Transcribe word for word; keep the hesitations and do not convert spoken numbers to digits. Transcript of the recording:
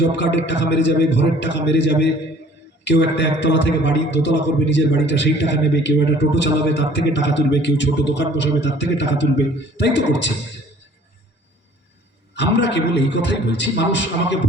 Job কার্ডের টাকা মেরে যাবে, ঘরের টাকা মেরে যাবে, কেউ একটা একতলা থেকে বাড়ি দোতলা করবে নিজের বাড়িটা, সেই টাকা নেবে, কেউ একটা টোটো চালাবে তার থেকে টাকা তুলবে, কেউ ছোট দোকান বসাবে তার থেকে টাকা তুলবে, তাই তো করছে। আমরা কেবল এই কথাই বলছি, মানুষ আমাকে।